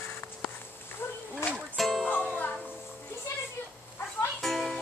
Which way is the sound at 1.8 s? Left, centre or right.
Centre.